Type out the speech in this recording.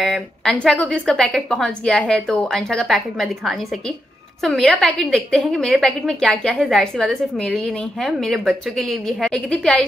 अंशा को भी उसका पैकेट पहुंच गया है, तो अंशा का पैकेट मैं दिखा नहीं सकी। सो मेरा पैकेट देखते हैं कि मेरे पैकेट में क्या क्या है। जाहिर सी बात है सिर्फ मेरे लिए नहीं है, मेरे बच्चों के लिए भी है। एक इतनी प्यारी।